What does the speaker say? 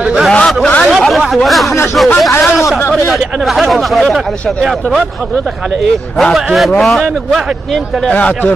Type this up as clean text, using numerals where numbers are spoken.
إحنا شهاد على تعترض عليه. أنا بكلم حضرتك، اعتراض حضرتك على إيه؟ هو قال برنامج 1 2 3.